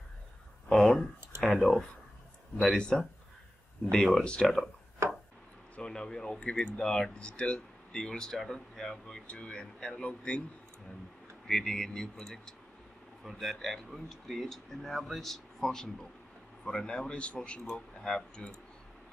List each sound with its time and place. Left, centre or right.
0.7 s a sound: centre
1.4 s speech: centre
5.0 s chopping: right
5.8 s speech: centre
11.4 s speech: centre